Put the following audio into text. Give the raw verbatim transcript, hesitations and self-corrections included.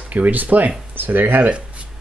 G U I display. So there you have it.